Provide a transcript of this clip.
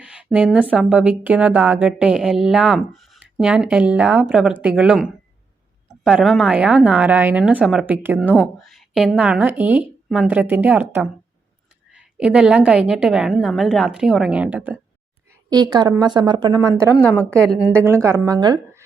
നിന്ന് സംഭവിക്കുന്നതാകട്ടെ എല്ലാം ഞാൻ എല്ലാ പ്രവൃത്തികളും പരമമായ നാരായണന് സമർപ്പിക്കുന്നു എന്നാണ് ഈ മന്ത്രത്തിന്റെ അർത്ഥം. ഇതെല്ലാം കഴിഞ്ഞിട്ട് വേണം നമ്മൾ രാത്രി ഉറങ്ങേണ്ടത്. ഈ കർമ്മ സമർപ്പണ മന്ത്രം നമുക്ക് എന്തെങ്കിലും കർമ്മങ്ങൾ